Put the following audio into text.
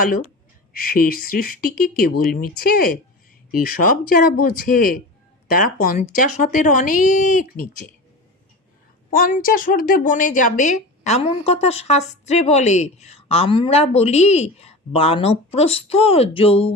সে সৃষ্টি কি কেবল মিছে? এসব যারা বোঝে তারা 50 হাতের অনেক নিচে। 50 ঊর্ধ্বে বনে যাবে এমন কথা শাস্ত্রে বলে, আমরা বলি বানপ্রস্থ।